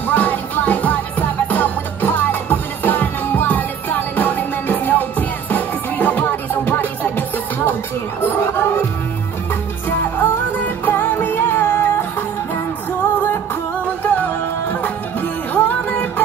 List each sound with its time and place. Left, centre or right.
0.0 s music: left
8.2 s chatter: left
10.9 s music: left
14.0 s music: left